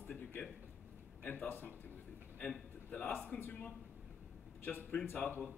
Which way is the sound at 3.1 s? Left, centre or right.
Left.